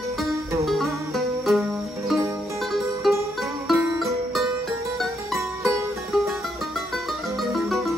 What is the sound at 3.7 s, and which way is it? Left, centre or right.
Music, centre.